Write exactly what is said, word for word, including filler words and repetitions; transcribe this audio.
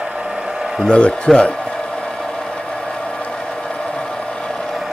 for another cut.